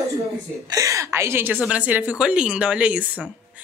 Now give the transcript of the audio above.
Aí, gente, a sobrancelha ficou linda, olha isso.